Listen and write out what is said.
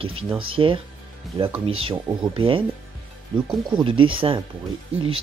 Et financières de la Commission européenne, le concours de dessin pour illustrer.